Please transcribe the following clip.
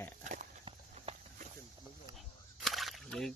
They